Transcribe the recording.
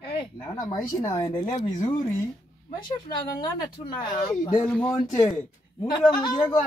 Hey, Naona maisha inaendelea vizuri. Maisha tunang'ang'ana tu nayo hapa. Del Monte. Mtu wa mjengo.